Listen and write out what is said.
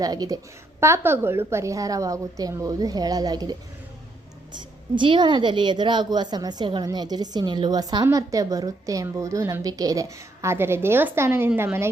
ಆಗಿದೆ. ಪಾಪಗಳು ಪರಿಹಾರವಾಗುತ್ತೆ ಎಂಬುದು ಹೇಳಲಾಗಿದೆ. ಜೀವನದಲ್ಲಿ ಎದುರಾಗುವ ಸಮಸ್ಯೆಗಳನ್ನು ಎದುರಿಸಿ ನಿಲ್ಲುವ ಸಾಮರ್ಥ್ಯ ಬರುತ್ತೆ ಎಂಬುದು ನಂಬಿಕೆ ಇದೆ. ಆದರೆ ದೇವಸ್ಥಾನದಿಂದ ಮನೆಗೆ.